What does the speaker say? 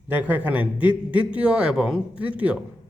দেখো এখানে দ্বিতীয় এবং তৃতীয়।